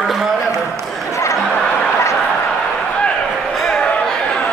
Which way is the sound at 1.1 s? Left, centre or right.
Left.